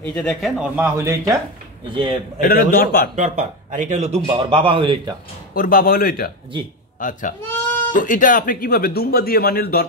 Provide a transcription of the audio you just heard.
এই যে দেখেন, ওর মা হইলো এইটা, এই যে এটা হলো ডরপার। ডরপার, আর এটা হলো দুম্বা, ওর বাবা হইলো এটা। ওর বাবা হলো এটা। জি। আচ্ছা, তো এটা আপনি কিভাবে দুম্বা দিয়ে মানে?